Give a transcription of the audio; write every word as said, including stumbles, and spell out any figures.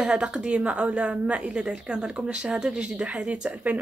شهادة قديمة أو لا ما إلى ذلك. كنهضر لكم على الشهادة الجديدة حديثه.